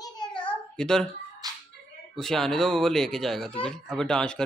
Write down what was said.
किधर? उसे आने दो, वो लेके जाएगा तुझे। अब डांस कर।